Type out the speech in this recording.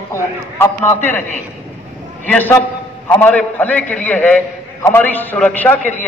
को अपनाते रहें। ये सब हमारे भले के लिए है, हमारी सुरक्षा के लिए।